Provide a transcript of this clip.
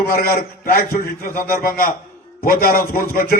కుమార్ గారు track suits ఇచ్చిన సందర్భంగా పోతారం స్కూల్స్ వచ్చిన.